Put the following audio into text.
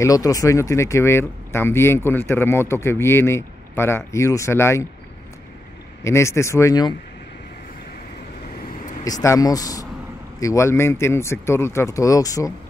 El otro sueño tiene que ver también con el terremoto que viene para Jerusalén. En este sueño estamos igualmente en un sector ultraortodoxo.